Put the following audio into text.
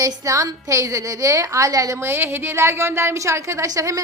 Neslihan teyzeleri Alya ile Maya'ya hediyeler göndermiş arkadaşlar. Hemen.